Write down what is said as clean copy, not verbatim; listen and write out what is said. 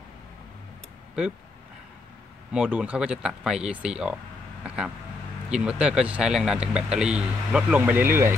ปึ๊บ โมดูลเขาก็จะตัดไฟ AC ออกนะครับ อินเวอร์เตอร์ก็จะใช้แรงดันจากแบตเตอรี่ลดลงไปเรื่อยๆ